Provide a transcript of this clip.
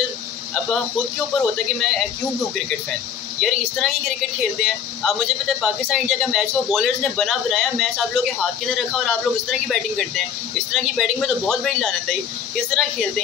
अब खुद के ऊपर होता है कि मैं क्यों हूँ क्रिकेट फ़ैन। यार इस तरह की क्रिकेट खेलते हैं। अब मुझे पता है पाकिस्तान इंडिया का मैच वो बॉलर्स ने बना बनाया मैच आप लोग के हाथ के अंदर रखा और आप लोग इस तरह की बैटिंग करते हैं। इस तरह की बैटिंग में तो बहुत बड़ी लानत है। किस तरह खेलते हैं।